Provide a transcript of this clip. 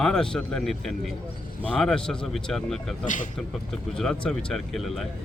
महाराष्ट्रातल्या नेत्यांनी महाराष्ट्राचा विचार न करता फक्त आणि फक्त गुजरातचा विचार केलेला आहे.